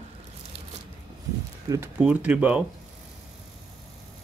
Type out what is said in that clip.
Preto puro, tribal.